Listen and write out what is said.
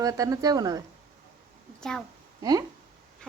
તને જવું ને હવે? જાઓ. હે?